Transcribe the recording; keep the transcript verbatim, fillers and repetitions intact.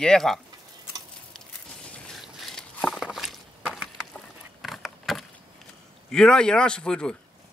腌一下，预热一二十分钟。